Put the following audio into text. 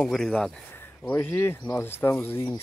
Bom, gurizada, hoje nós estamos em